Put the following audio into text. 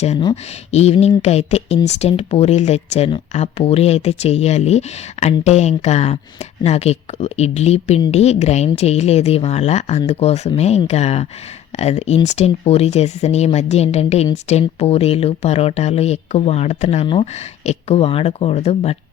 ఈవినింగ్కి అయితే ఇన్స్టెంట్ పూరీలు తెచ్చాను. ఆ పూరి అయితే చెయ్యాలి అంటే ఇంకా నాకు ఎక్కువ ఇడ్లీ పిండి గ్రైండ్ చేయలేదు ఇవాళ, అందుకోసమే ఇంకా ఇన్స్టెంట్ పూరీ చేసేసాను. ఈ మధ్య ఏంటంటే ఇన్స్టెంట్ పూరీలు పరోటాలు ఎక్కువ వాడుతున్నాను, ఎక్కువ వాడకూడదు బట్.